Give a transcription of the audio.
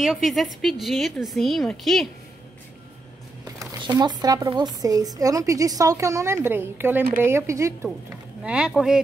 Eu fiz esse pedidozinho aqui. Deixa eu mostrar pra vocês. Eu não pedi só o que eu não lembrei. O que eu lembrei, eu pedi tudo, né?